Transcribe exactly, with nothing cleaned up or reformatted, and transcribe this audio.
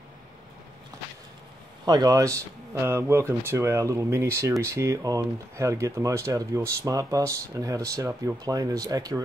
Hi guys, uh, welcome to our little mini series here on how to get the most out of your SmartBus and how to set up your plane as accurate.